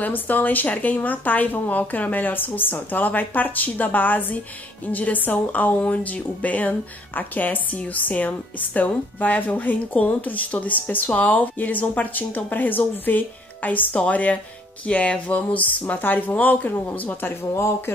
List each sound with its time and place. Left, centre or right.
0.0 s a woman's voice: left